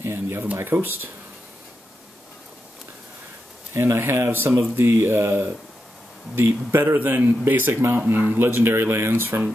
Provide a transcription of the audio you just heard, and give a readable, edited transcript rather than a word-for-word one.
And Yavimaya Coast. And I have some of the better than basic mountain legendary lands from